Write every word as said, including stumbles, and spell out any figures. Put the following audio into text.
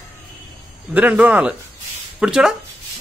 ഇത് രണ്ടുമാണ് ആള്. പിടിച്ചോടാ.